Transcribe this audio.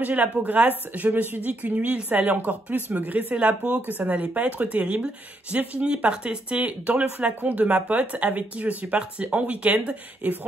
J'ai la peau grasse, je me suis dit qu'une huile, ça allait encore plus me graisser la peau, que ça n'allait pas être terrible. J'ai fini par tester dans le flacon de ma pote avec qui je suis partie en week-end et franchement,